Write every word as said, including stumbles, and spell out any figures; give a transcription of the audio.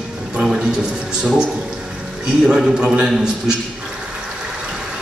Проводить автофокусировку и радиоуправляемые вспышки.